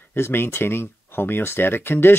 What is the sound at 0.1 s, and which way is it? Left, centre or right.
Speech, left.